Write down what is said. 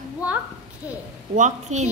Walking. Walking.